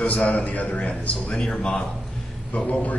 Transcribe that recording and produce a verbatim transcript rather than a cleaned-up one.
Goes out on the other end. It's a linear model. But what we're